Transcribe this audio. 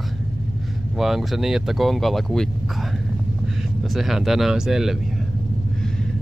Vai onko se niin, että konkalla kuikkaa? No sehän tänään selviää.